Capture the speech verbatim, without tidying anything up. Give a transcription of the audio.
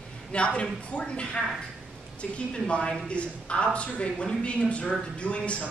Now, an important hack to keep in mind is observe when you're being observed doing something.